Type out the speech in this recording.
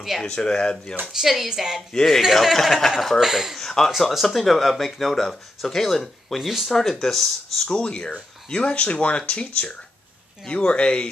Yeah. You should have had, you know. Should have used Ed. There you go. Perfect. So something to make note of. So, Kaitlynne, when you started this school year, you actually weren't a teacher. No. You were a